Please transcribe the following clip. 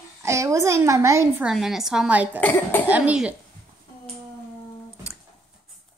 It wasn't in my mind for a minute, so I'm like, amnesia.